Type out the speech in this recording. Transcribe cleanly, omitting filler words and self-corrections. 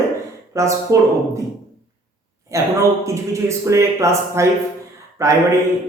Class 4 অবধি। এখনও কিছু কিছু স্কুলে ক্লাস 5 প্রাইমারি।